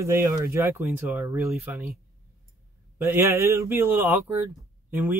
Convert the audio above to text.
They are drag queens who are really funny. But yeah, it'll be a little awkward, and we